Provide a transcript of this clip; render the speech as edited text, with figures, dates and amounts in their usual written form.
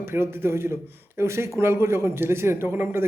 ফেরত দিতে হয়েছিল। এবং সেই কুণাল ঘোষ যখন জেলে ছিলেন তখন আমরা।